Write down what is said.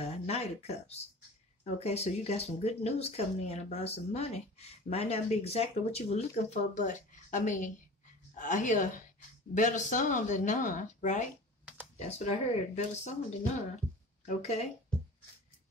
Knight of Cups. Okay, so you got some good news coming in about some money. Might not be exactly what you were looking for, but I mean, I hear better some than none, right? That's what I heard. Better some than none. Okay?